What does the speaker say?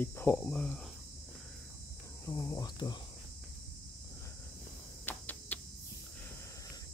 Phŏ ma. Oh, tuh.